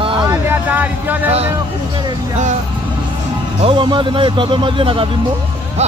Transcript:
Ũguo mathiĩ na gĩkombe mathiĩ na gathimũ.